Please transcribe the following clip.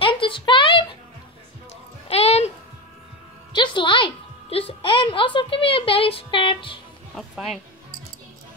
And subscribe. And just like. And also give me a belly scratch. I'm fine.